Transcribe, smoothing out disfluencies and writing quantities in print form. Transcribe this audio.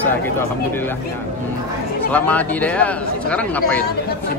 Gitu, alhamdulillah ya. Selama di DA sekarang ngapain?